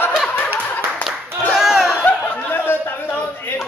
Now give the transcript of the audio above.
你那个 WWF。